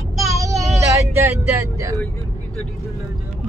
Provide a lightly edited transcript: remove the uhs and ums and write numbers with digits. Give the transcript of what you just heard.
जा जा जा जा।